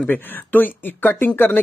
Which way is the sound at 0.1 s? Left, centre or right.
Left.